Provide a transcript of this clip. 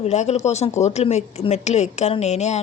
విడాకుల కోసం కోర్టు మెట్లు ఎక్కాను నేనే.